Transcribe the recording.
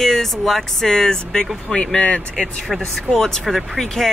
Is Lux's big appointment. It's for the school, it's for the pre-K.